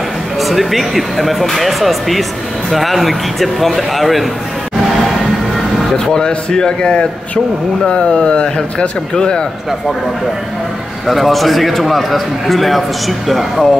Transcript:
Så det er vigtigt, at man får masser at spise, så man har en energi til at pumpe iron. Jeg tror, der er cirka 250 gram kød her. Det smager fucking godt, det her. Jeg tror også, der er cirka 250 gram kylling. Det smager for sygt, det her. Og